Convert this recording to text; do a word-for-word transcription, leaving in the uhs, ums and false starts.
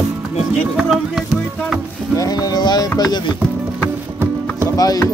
Njiit borom bee koy tànn. Neex na ne waaye baja bi sa baay.